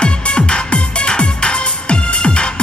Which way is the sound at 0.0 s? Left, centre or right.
Left.